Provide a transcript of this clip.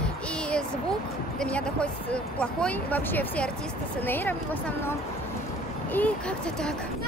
И звук до меня доходит плохой. Вообще все артисты с in-ear ами в основном. И как-то так.